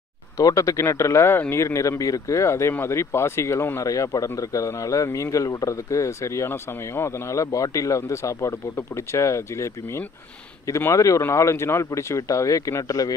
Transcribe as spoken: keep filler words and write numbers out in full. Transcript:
தோட்டத்து கிணற்றுல நீர் நிரம்பி இருக்கு. அதே மாதிரி பாசிகளும் நிறையா படர்ந்துருக்கிறதுனால மீன்கள் விடுறதுக்கு சரியான சமயம். அதனால் பாட்டிலில் வந்து சாப்பாடு போட்டு பிடிச்ச ஜிலேபி மீன். இது மாதிரி ஒரு நாலஞ்சு நாள் பிடிச்சி விட்டாவே கிணற்றுல.